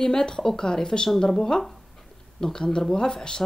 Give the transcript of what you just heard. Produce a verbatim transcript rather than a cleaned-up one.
Millimètre au carré. فاش نضربوها؟ Donc غنضربوها في عشرة.